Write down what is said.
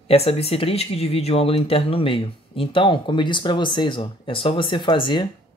Essa bissetriz que divide o ângulo interno no meio. Então, como eu disse para vocês, ó, é só você fazer.